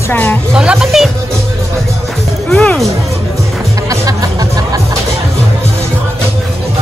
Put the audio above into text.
Bon appétit.